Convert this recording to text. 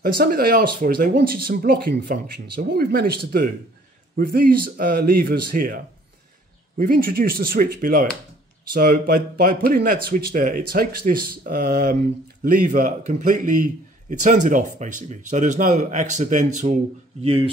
And something they asked for is they wanted some blocking functions. So what we've managed to do with these levers here, we've introduced a switch below it. So by putting that switch there, it takes this lever completely, it turns it off basically. So there's no accidental use.